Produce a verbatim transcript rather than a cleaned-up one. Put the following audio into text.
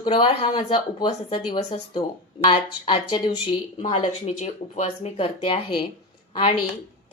शुक्रवार हा माझा उपवासाचा दिवस असतो. आज आजच्या दिवशी महालक्ष्मीचे उपवास मी करते आहे आणि.